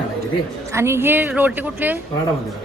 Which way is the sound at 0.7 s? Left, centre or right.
Centre.